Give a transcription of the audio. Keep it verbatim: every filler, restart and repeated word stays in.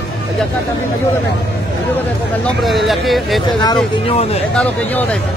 El de acá también, ayúdeme, ayúdeme con el nombre de aquí. Este de Genaro aquí. Quiñones. Genaro Quiñones.